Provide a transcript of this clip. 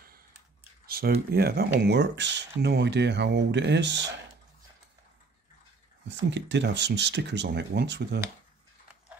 So yeah, that one works. No idea how old it is. I think it did have some stickers on it once with a